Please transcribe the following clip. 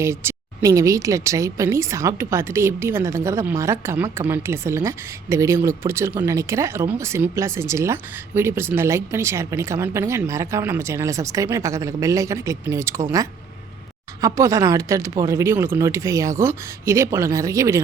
ஆயிடுச்சு. நீங்கள் வீட்டில் ட்ரை பண்ணி சாப்பிட்டு பார்த்துட்டு எப்படி வந்ததுங்கிறத மறக்காமல் கமெண்ட்டில் சொல்லுங்கள். இந்த வீடியோ உங்களுக்கு பிடிச்சிருக்கும்னு நினைக்கிறேன். ரொம்ப சிம்பிளாக செஞ்சிடலாம். வீடியோ பிடிச்சிருந்தா லைக் பண்ணி, ஷேர் பண்ணி, கமெண்ட் பண்ணுங்கள். அண்ட் மறக்காமல் நம்ம சேனலை சப்ஸ்கிரைப் பண்ணி பக்கத்தில் இருக்க பெல் ஐக்கானை கிளிக் பண்ணி வச்சுக்கோங்க. அப்போ தான் நான் அடுத்தடுத்து போடுற வீடியோ உங்களுக்கு நோட்டிஃபை ஆகும். இதே போல் நிறைய வீடியோ.